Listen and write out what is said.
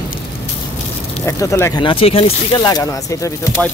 একটা তো লেখা না আছে, এখানে স্টিকার লাগানো আছে, এটার ভিতর কয়।